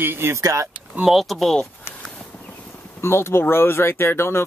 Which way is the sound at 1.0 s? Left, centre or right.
Centre.